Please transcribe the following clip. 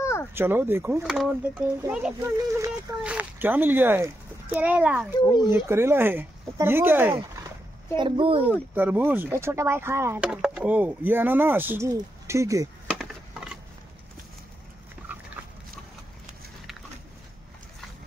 चलो देखो। क्या मिल गया है? करेला। ओ ये करेला है। ये क्या है? तरबूज। तरबूज। ये छोटा भाई खा रहा था। ओ ये अनानास। जी ठीक है।